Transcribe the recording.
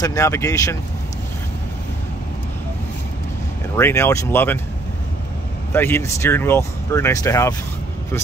Navigation. And right now, which I'm loving, that heated steering wheel, very nice to have for the